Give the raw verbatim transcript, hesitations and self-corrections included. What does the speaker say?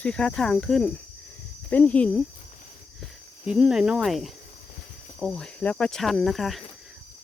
สิคะทางขึ้น เป็นหิน หินหน่อยๆ โอ้ย แล้วก็ชันนะคะ